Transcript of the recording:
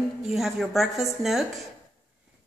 You have your breakfast nook.